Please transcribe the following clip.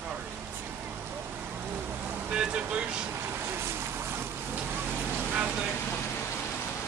Courage, their devotion to duty, and their confidence.